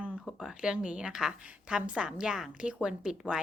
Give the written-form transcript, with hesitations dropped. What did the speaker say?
เรื่องนี้นะคะทำ3อย่างที่ควรปิดไว้